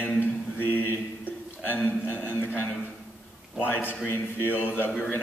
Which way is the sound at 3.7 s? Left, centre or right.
Left.